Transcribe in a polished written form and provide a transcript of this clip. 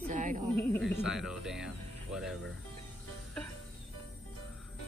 Recital. Recital, dance, whatever.